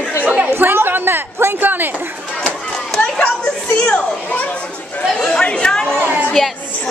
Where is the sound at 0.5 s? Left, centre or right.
Right.